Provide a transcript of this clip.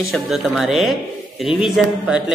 શબ્દો તમારે રિવિઝન એટલે.